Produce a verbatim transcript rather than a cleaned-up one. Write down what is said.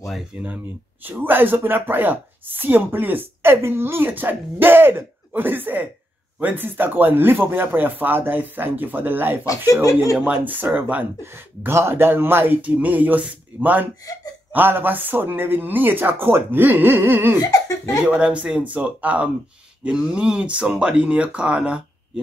Wife, you know what I mean? She rise up in a prayer, same place, every nature dead. What me say? When Sister Cohen lift up in a prayer, Father, I thank you for the life of Sherwin, your man servant. God Almighty, may your man, all of a sudden every nature cut. You get what I'm saying? So um, you need somebody in your corner. You